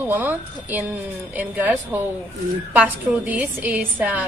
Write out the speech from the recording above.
Women in girls who pass through this is.